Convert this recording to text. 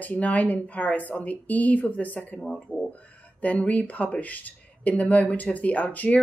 In Paris on the eve of the Second World War, then republished in the moment of the Algerian.